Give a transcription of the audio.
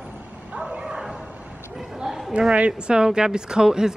All right, so Gabby's coat has